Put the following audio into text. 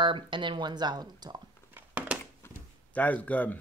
And then 1 xylitol. That is good.